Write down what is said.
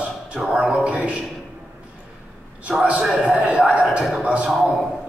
To our location. So I said, hey, I got to take a bus home.